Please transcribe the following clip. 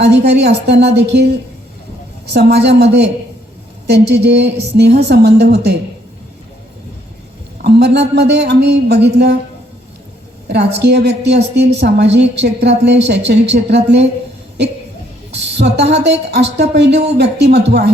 अधिकारी असताना देखील समाजामध्ये त्यांचे जे स्नेहसंबंध होते, अंबरनाथमध्ये आम्ही बघितलं, राजकीय व्यक्ती असतील, सामाजिक क्षेत्रातले, शैक्षणिक क्षेत्रातले, एक स्वतः ते एक अष्टपैलू व्यक्तिमत्व आहे.